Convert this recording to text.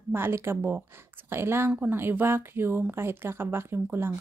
Maalikabok. So, kailangan ko nang i-vacuum kahit kaka-vacuum ko lang.